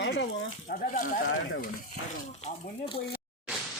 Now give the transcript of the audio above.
മുന്നേ പോയി.